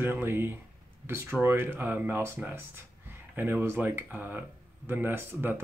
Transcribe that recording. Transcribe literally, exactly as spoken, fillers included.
Accidentally destroyed a mouse nest, and it was like uh, the nest that the